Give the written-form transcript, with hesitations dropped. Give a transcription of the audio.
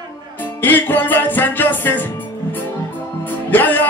Equal rights and justice. Yeah.